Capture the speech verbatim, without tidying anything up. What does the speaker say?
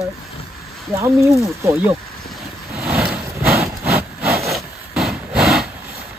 两米五左右。